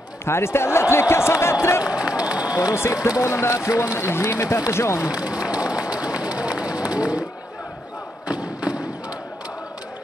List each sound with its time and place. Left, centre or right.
0.2 s speech: left
1.9 s run: centre
2.7 s speech: left
3.5 s speech: left
4.0 s speech: left
4.3 s speech: left
5.1 s run: centre
6.9 s speech: centre
8.3 s thump: centre